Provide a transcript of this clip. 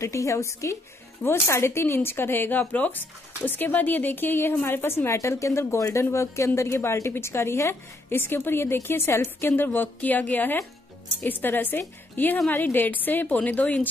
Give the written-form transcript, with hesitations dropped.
है उसकी, वो 3.5 इंच का रहेगा अप्रोक्स। उसके बाद ये देखिए, ये हमारे पास मेटल के अंदर गोल्डन वर्क के अंदर ये बाल्टी पिचकारी है। इसके ऊपर ये देखिए सेल्फ के अंदर वर्क किया गया है इस तरह से। ये हमारी 1.5 से 1.75 इंच।